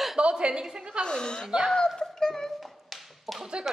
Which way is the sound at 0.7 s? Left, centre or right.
Right.